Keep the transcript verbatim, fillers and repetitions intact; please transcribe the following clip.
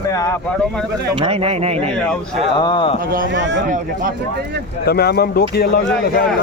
નહીં નહીં નહીં નહીં. હા, તમે આમ આમ ડોકી હલાવશો ને સાહેબ.